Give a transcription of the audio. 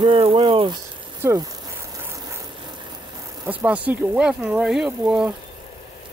Very well too. That's my secret weapon right here, boy.